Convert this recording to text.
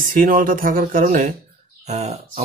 C নলটা থাকার কারণে।